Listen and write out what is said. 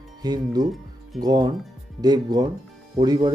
হিন্দু গণ দেবগণ পরিবারের।